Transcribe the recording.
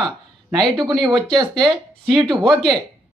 నైటుకు నీ వచ్చేస్తే seat okay.